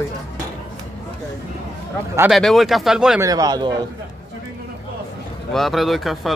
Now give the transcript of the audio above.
Vabbè, bevo il caffè al volo e me ne vado. Vado, prendo il caffè.